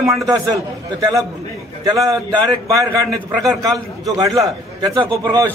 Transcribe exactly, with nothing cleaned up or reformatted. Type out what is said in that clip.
मांडत असेल तर त्याला त्याला डायरेक्ट बाहेर काढण्याचा प्रकार काल जो घडला त्याचा कोपरगाव.